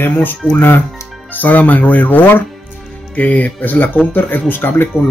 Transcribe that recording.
Tenemos una Salamangreat Roar, que es la counter, es buscable con